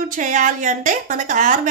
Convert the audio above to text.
చేయాలి అంటే మనకు ఆర్.